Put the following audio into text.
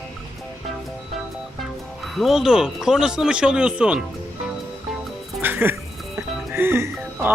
Ne oldu? Kornasını mı çalıyorsun?